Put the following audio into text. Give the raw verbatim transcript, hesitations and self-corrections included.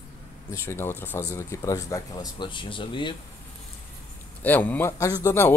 Deixa eu ir na outra fazenda aqui pra ajudar aquelas plantinhas ali. É uma ajudando a outra.